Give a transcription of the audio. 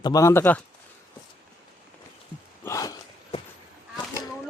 Tabangan ta ka. Ako.